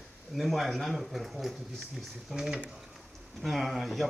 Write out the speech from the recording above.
Не має намір переховувати від слідства. Тому я.